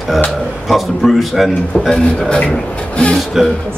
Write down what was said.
Pastor Bruce and Mr.